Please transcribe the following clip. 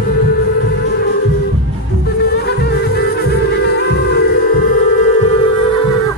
(no speech)